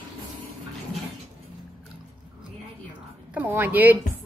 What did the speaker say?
Great idea, Robin. Come on, dude.